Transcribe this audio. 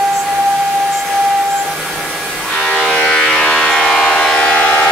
(no speech)